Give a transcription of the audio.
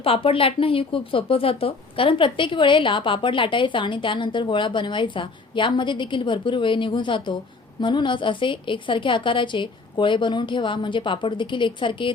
पापड लाटणंही खूप सोपं जातं, कारण प्रत्येक वेळेला पापड लाटायचा आणि त्यानंतर गोळा बनवायचा यामध्ये देखील भरपूर वेळ निघून जातो. म्हणूनच असे एकसारख्या आकाराचे गोळे बनवून ठेवा, म्हणजे पापड देखील एकसारखे.